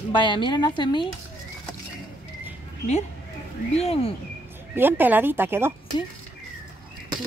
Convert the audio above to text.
Vaya, miren la semilla. Miren, bien. Bien peladita quedó. Sí.